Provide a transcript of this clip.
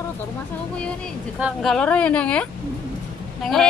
Rumah aku koyo ini. Enggak loro ya, Nang ya? Nang.